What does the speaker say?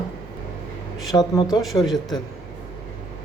স্বাদ মতো সরিষার তেল।